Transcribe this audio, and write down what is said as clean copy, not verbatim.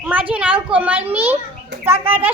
माझे नाव कोमल. मी चाकाचा.